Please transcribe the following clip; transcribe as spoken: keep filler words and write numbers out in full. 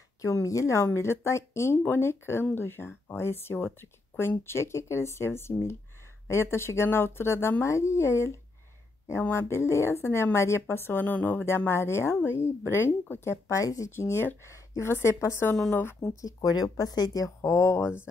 Que o milho, ó, o milho tá embonecando já. Ó, esse outro aqui, quantia que cresceu esse milho. Aí tá chegando na altura da Maria, ele. É uma beleza, né? A Maria passou ano novo de amarelo e branco, que é paz e dinheiro. E você passou ano novo com que cor? Eu passei de rosa.